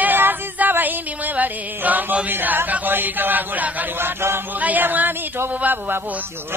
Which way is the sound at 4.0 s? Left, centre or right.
Right.